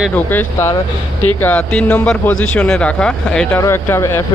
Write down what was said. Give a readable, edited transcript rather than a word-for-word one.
ঢোকে তার ঠিক 3 নম্বর পজিশনে রাখা। এটারও একটা।